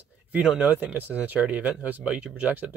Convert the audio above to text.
If you don't know, Thankmas is a charity event hosted by YouTuber Jacksepticeye.